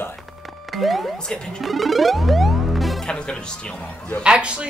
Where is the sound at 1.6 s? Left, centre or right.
Centre.